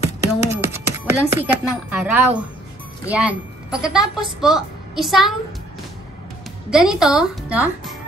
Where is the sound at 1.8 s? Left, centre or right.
Centre.